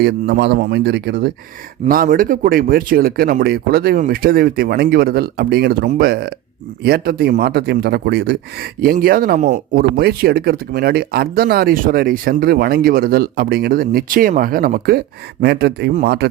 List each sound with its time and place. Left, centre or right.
0.0 s a man's voice: right